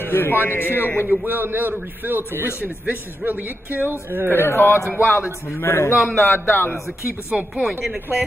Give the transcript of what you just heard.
Hard to chill when your will nil to refill. Tuition is vicious, really it kills. Credit cards and wallets, but alumni dollars to keep us on point. In the class.